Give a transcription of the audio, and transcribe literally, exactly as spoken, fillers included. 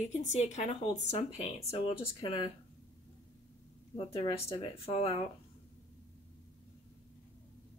You can see it kind of holds some paint, so we'll just kind of let the rest of it fall out.